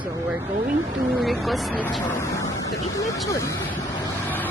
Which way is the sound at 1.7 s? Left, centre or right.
Left.